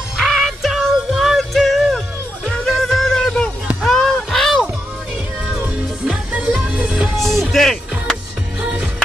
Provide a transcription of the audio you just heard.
I don't want to. Oh, oh. Stink.